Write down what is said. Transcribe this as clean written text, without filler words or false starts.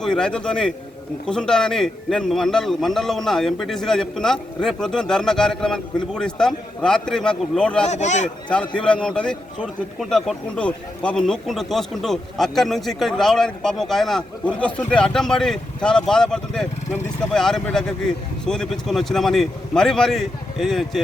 ఈ రైతులతోని కూర్చుంటానని నేను మండల్లో ఉన్న ఎంపీటీసీగా చెప్తున్నా. రేపు ప్రొద్దున ధర్నా కార్యక్రమానికి పిలుపు కూడా ఇస్తాం. రాత్రి మాకు లోడ్ రాకపోతే చాలా తీవ్రంగా ఉంటుంది. చూడు, తిట్టుకుంటా కొట్టుకుంటూ పాపం నూక్కుంటూ తోసుకుంటూ అక్కడి నుంచి ఇక్కడికి రావడానికి పాపం ఒక ఆయన ఉరికొస్తుంటే అడ్డం పడి చాలా బాధపడుతుంటే మేము తీసుకుపోయి ఆర్ఎంపీ దగ్గరికి సూది పిచ్చుకొని వచ్చినామని మరీ మరీ.